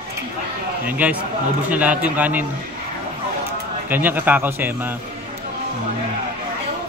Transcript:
Ayan guys, naubos niya lahat yung kanin. Kanya katakaw si Emma.